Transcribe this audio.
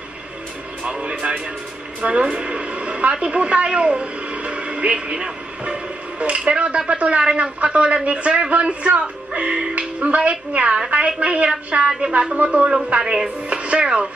Mahuli tayo niyan. Ganun? Hati po tayo. Hindi, sige na. Pero dapat tularan ng katulad ni Sir Bonso. Ang bait niya. Kahit mahirap siya, di ba, tumutulong pa rin. Sir, oh.